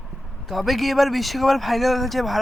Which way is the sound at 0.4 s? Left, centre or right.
Centre.